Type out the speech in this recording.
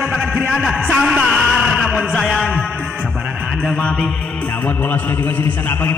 Tangan kiri Anda sambar, namun sayang sambaran Anda mati. Namun bola sudah dikuasai di sana. Apa kita